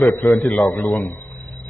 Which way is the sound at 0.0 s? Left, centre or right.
Left.